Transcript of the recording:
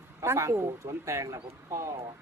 เขาปางกู่สวนแตงแล้วผมก็